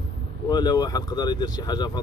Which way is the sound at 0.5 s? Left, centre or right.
Centre.